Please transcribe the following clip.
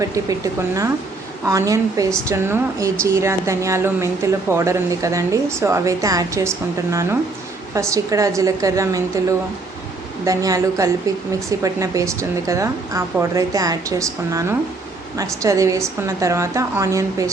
పట్టి పెట్టుకున్న ఆనియన్ పేస్ట్ను ఈ జీరా, ధనియాలు, మెంతులు పౌడర్ ఉంది కదండి, సో అవైతే యాడ్ చేసుకుంటున్నాను. ఫస్ట్ ఇక్కడ జీలకర్ర, మెంతులు, ధనియాలు కలిపి మిక్సీ పట్టిన పేస్ట్ ఉంది కదా, ఆ పౌడర్ అయితే యాడ్ చేసుకున్నాను. నెక్స్ట్ అది వేసుకున్న తర్వాత ఆనియన్ పేస్ట్.